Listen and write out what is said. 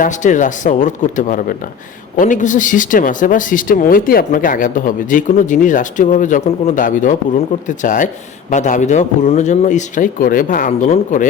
রাষ্ট্রের রাস্তা অবরোধ করতে পারবে না। অনেক কিছু সিস্টেম আছে বা সিস্টেম ওয়েতেই আপনাকে আগাতে হবে। যে কোনো জিনিস রাষ্ট্রীয়ভাবে যখন কোনো দাবি দেওয়া পূরণ করতে চায় বা দাবি দেওয়া পূরণের জন্য স্ট্রাইক করে বা আন্দোলন করে।